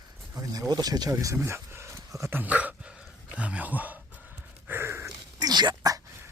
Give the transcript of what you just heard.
여기 이것도 세차하겠습니다. 아까 딴 거. 그 다음에 요거. 으쌰.